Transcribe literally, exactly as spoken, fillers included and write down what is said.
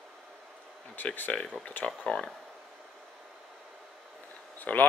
And tick save up the top corner. So.